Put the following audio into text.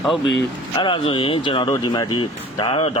ဟုတ်ပြီ၊အဲ့ဒါဆိုရင်ကျွန်တော်တို့ဒီမှာဒီဒါကတော့